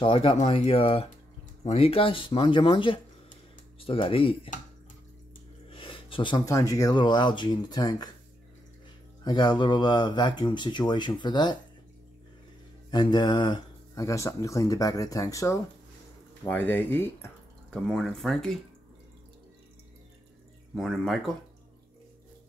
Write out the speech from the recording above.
So I got my, wanna eat, guys? Manja manja? Still gotta eat. So sometimes you get a little algae in the tank. I got a little vacuum situation for that. And I got something to clean the back of the tank. So, while they eat, good morning, Frankie. Morning, Michael.